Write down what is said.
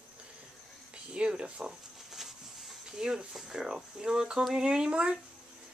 Beautiful. Beautiful girl. You don't want to comb your hair anymore?